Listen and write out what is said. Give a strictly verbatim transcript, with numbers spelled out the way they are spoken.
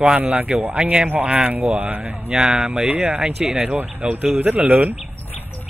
Toàn là kiểu anh em họ hàng của nhà mấy anh chị này thôi, đầu tư rất là lớn.